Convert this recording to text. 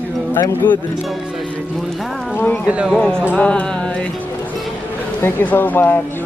I'm good. Hello, hi. Thank you so much.